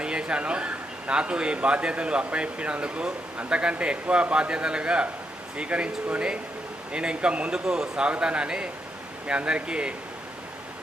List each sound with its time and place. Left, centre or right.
0.0 s speech: right